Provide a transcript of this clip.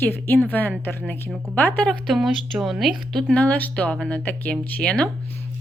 В інверторних інкубаторах, тому що у них тут налаштовано таким чином.